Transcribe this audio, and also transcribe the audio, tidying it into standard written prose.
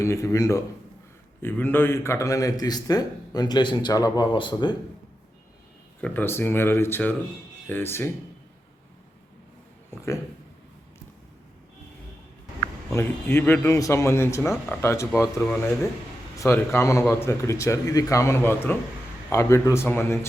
మీకు విండో, ఈ విండో ఈ కర్టన్ అనేది తీస్తే వెంటిలేషన్ చాలా బాగా వస్తుంది. ఇక్కడ డ్రెస్సింగ్ మిర్రర్ ఇచ్చారు, ఏసీ. ఓకే, మనకి ఈ బెడ్రూమ్కి సంబంధించిన అటాచ్ బాత్రూమ్ అనేది, sorry, common bathroom ఇక్కడ ఇచ్చారు. ఇది కామన్ బాత్రూమ్ ఆ బెడ్రూమ్ సంబంధించి.